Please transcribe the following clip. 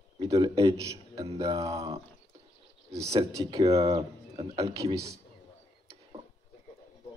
Middle Age and the Celtic and alchemists.